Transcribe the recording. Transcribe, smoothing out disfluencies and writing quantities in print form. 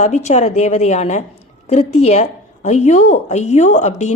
அபிச்சார தேவதையான கிருத்திய ஐயோ ஐயோ அப்படின்னு.